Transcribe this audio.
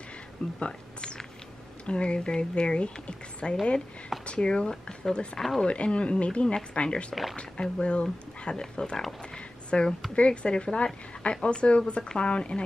But I'm very, very, very excited to fill this out, and maybe next binder sort I will have it filled out. So very excited for that. I also was a clown and I